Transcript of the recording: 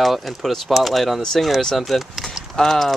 out and put a spotlight on the singer or something.